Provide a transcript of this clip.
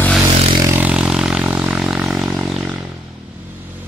(no speech)